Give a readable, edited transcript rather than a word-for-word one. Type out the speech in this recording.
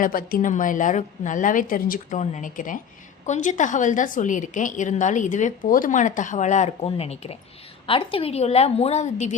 பற்றி நம்ம எல்லோரும் நல்லாவே தெரிஞ்சுக்கிட்டோம்னு நினைக்கிறேன். கொஞ்சம் தகவல் தான் சொல்லியிருக்கேன், இருந்தாலும் இதுவே போதுமான தகவலாக இருக்கும்னு நினைக்கிறேன். அடுத்த வீடியோவில் மூணாவது திவ்ய